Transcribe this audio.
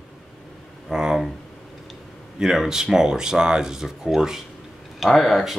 You know, in smaller sizes, of course. I